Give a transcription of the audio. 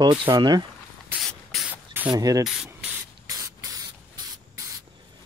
Coats on there. Just kind of hit it.